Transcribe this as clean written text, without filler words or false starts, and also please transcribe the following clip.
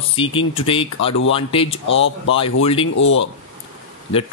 Seeking to take advantage of by holding over the.